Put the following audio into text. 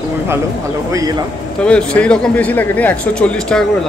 খুবই ভালো, ভালোভাবেই এলাম। তবে সেই রকম বেশি লাগেনি, 140 টাকা করে।